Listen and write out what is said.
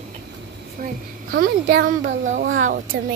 Comment down below how to make.